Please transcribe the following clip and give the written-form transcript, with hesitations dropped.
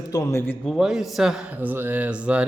Симптоми відбуваються за.